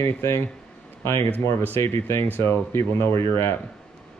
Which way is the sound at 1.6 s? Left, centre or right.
Left.